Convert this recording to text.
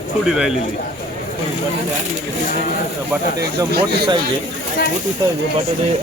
थोडी राहिलेली. बटाटे आणलेले तुम्ही बघू शकता. बटाटे एकदम मोठी साईज आहे, मोठी साईज आहे बटाटे.